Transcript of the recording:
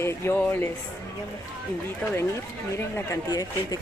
Yo les invito a venir, miren la cantidad de gente.